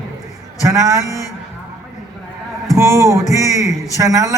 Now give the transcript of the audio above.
ฉะนั้น ผู้ที่ชนะเลิศ